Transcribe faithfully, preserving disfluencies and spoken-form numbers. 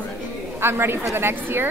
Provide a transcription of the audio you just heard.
I'm ready for the next year.